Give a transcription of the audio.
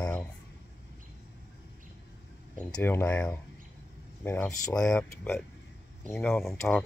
Until now. I mean, I've slept, but you know what I'm talking